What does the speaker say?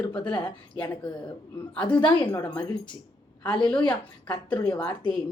இருப்பதில் எனக்கு அதுதான் என்னோட மகிழ்ச்சி. ஹல்லேலூயா. கர்த்தருடைய வார்த்தையை.